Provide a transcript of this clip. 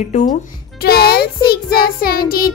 2. 12 6 are 72.